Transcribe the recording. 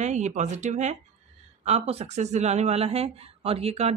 ये पॉजिटिव है, आपको सक्सेस दिलाने वाला है। और ये कार्ड।